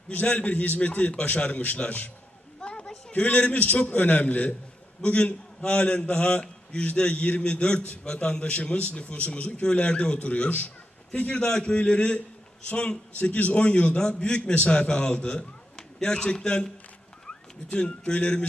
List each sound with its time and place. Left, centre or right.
0.1 s a man's voice: left
2.6 s a sound: left
3.1 s a man's voice: left
11.4 s a man's voice: centre